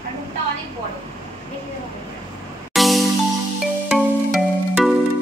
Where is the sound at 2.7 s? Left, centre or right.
Centre.